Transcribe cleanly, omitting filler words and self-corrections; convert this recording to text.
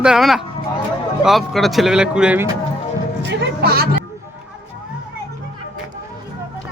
হবে না, সব কটা ছেলেবেলে কুড়ে আমি।